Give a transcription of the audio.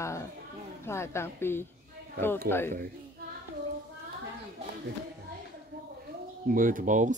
ផ្លែតាំងពីគល់ទៅ មើលដំបង។